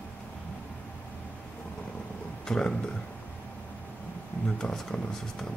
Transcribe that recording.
Тренди. Не таска, а система.